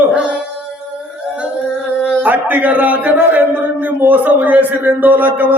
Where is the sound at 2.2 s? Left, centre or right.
Right.